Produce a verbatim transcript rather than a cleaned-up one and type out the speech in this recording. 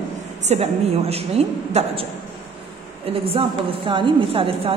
سبعمية وعشرين درجة. ال example الثاني، المثال الثاني.